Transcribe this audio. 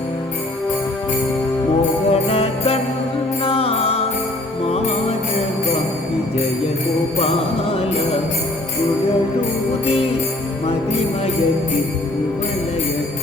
மோகன கண்ணா மாதவ விஜய கோபால குழலூதி மதிமயக்கி குவலய.